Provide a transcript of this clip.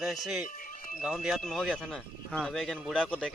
ऐसे गांव देहात में हो गया था ना। हाँ। तब एक जन बूढ़ा को देखे।